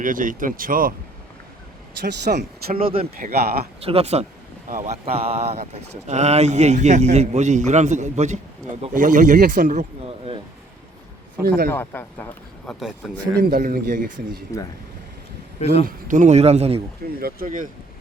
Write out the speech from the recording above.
알려져 있던 저 철선, 철로 된 배가 철갑선. 왔다 갔다 했었죠. 아, 이게 뭐지? 유람선 뭐지? 여객선으로 예. 손님 왔다 갔다 왔다 했던 거예요. 손님 날르는 게 여객선이지. 네. 그래서 도는 건 유람선이고. 지금 이쪽에.